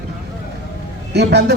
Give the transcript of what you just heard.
ఈ బంతి.